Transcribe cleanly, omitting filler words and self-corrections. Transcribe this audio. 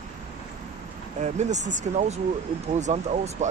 Mindestens genauso imposant aus.